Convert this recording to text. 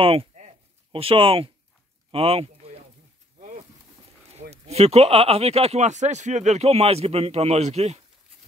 O chão. Ficou a ficar aqui umas 6 filhas dele, que ou mais aqui pra nós aqui.